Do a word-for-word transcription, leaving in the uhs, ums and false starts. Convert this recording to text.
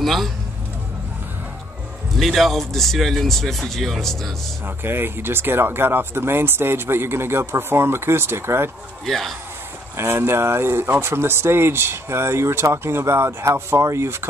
Leader of the Sierra Leone's Refugee All Stars. Okay, you just get got off the main stage, but you're going to go perform acoustic, right? Yeah. And uh, from the stage, uh, you were talking about how far you've come.